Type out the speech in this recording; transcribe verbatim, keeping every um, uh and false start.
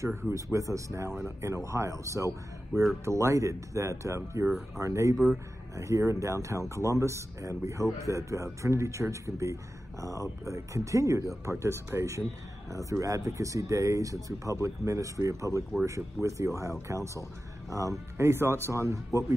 Who's with us now in, in Ohio. So we're delighted that um, you're our neighbor uh, here in downtown Columbus, and we hope that uh, Trinity Church can be uh, uh, continued participation uh, through advocacy days and through public ministry and public worship with the Ohio Council. Um, any thoughts on what we